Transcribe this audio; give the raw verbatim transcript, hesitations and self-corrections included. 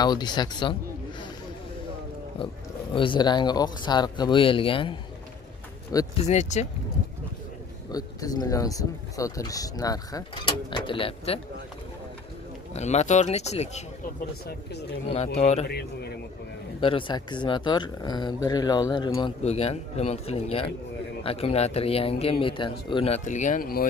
Audi sakson. O'zi rangi oq, sariqqa bo'yalgan. O'ttiz nechi? O'ttiz million so'm sotilish narxi aytilyapti. Motor nechilik? Motor bir sakkiz motor, bir yil oldin remont bo'lgan, remont qilingan. Akkumulyator yangi, metan o'rnatilgan.